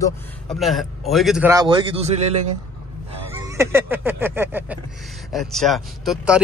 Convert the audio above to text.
तो अपने होएगी तो खराब होएगी, दूसरी ले लेंगे। अच्छा तो।